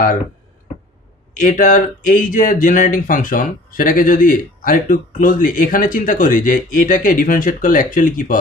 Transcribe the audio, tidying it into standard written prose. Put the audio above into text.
আর এটার এই যে জেনারেটিং ফাংশন, সেটাকে যদি আরেকটু ক্লোজলি এখানে চিন্তা করি যে এটাকে ডিফারেন্সিয়েট করলে অ্যাকচুয়ালি কি পাওয়া।